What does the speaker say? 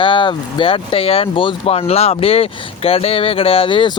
வேட்டையன் போஸ்பான்லாம் அப்படியே கிடையவே கிடையாது.